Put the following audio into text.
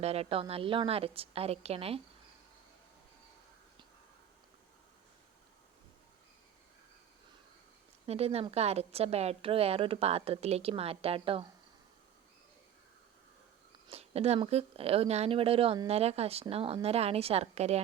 കേട്ടോ. നല്ലോണം അരയ്ക്കണേ. എന്നിട്ട് നമുക്ക് അരച്ച ബാറ്റർ വേറൊരു പാത്രത്തിലേക്ക് മാറ്റാം കേട്ടോ. എന്നിട്ട് നമുക്ക് ഞാനിവിടെ ഒരു 1.5 കഷ്ണം 1.5 ആണി ശർക്കരയാണ്.